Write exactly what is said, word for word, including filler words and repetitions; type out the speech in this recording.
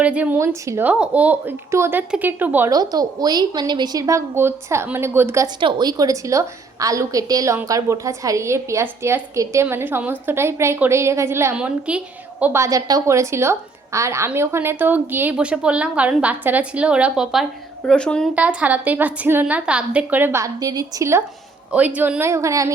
যে মন ছিল, ও একটু ওদের থেকে একটু বড়, তো ওই মানে বেশিরভাগ গোছা মানে গোছগাছটা ওই করেছিল। আলু কেটে, লঙ্কার বোটা ছাড়িয়ে, পেঁয়াজ টেয়াজ কেটে, মানে সমস্তটাই প্রায় করেই রেখেছিলো। এমনকি ও বাজারটাও করেছিল। আর আমি ওখানে তো গিয়েই বসে পড়লাম, কারণ বাচ্চারা ছিল, ওরা প্রপার রসুনটা ছাড়াতেই পারছিল না, তো অর্ধেক করে বাদ দিয়ে দিচ্ছিলো। ওই জন্যই ওখানে আমি।